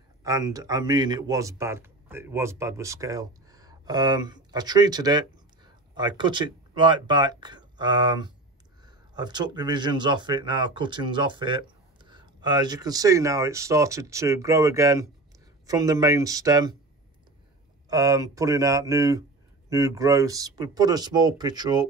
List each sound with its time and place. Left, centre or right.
0.2 s speech: centre
17.8 s speech: centre